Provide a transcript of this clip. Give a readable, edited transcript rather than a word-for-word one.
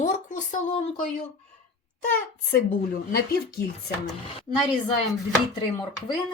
Моркву соломкою та цибулю напівкільцями. Нарізаємо 2-3 морквини.